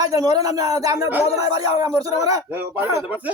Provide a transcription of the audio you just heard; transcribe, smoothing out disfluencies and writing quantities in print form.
মরেন আপনি, আপনি বাড়ি আর মরছেন আমরা। বাড়ি।